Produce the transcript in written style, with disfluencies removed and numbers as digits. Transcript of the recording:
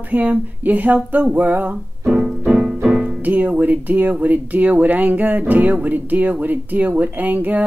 Him, you help the world. Deal with it, deal with it, deal with anger. Deal with it, deal with it, deal with anger.